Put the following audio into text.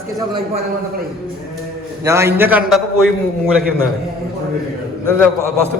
ഞാൻ ഇന്നെ കണ്ടപ്പോ പോയി മൂലക്കിരുന്നാണ്. ഫസ്റ്റ്.